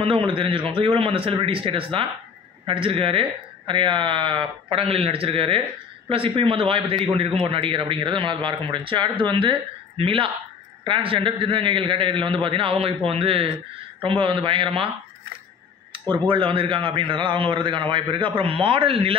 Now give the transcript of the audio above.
வந்து உங்களுக்கு தெரிஞ்சிருக்கும். ஸோ இவரும் அந்த செலிபிரிட்டி ஸ்டேட்டஸ் தான் நடிச்சிருக்காரு, நிறையா படங்களில் நடிச்சிருக்காரு. ப்ளஸ் இப்பயும் வந்து வாய்ப்பு தேடி கொண்டிருக்கும் ஒரு நடிகர் அப்படிங்கிறத நம்மளால் பார்க்க முடிஞ்சுச்சு. அடுத்து வந்து மிலா, டிரான்ஸ்ஜெண்டர் திருநங்கைகள் கேட்டகரியில் வந்து பார்த்திங்கன்னா அவங்க இப்போ வந்து ரொம்ப வந்து பயங்கரமாக ஒரு புகழில் வந்து இருக்காங்க அப்படின்றதால அவங்க வர்றதுக்கான வாய்ப்பு இருக்குது. அப்புறம் மாடல் நிலா.